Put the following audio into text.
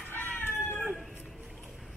(no speech)